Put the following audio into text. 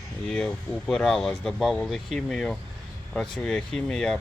І упиралась, додали хімію, працює хімія.